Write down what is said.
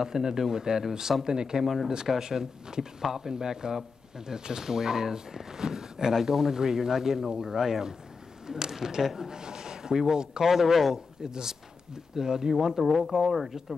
Nothing to do with that. It was something that came under discussion, keeps popping back up, and that's just the way it is. And I don't agree, you're not getting older, I am. Okay? We will call the roll. Do you want the roll call or just a